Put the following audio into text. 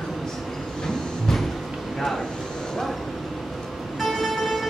Now.